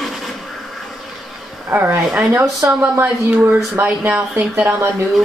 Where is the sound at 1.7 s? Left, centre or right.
Right.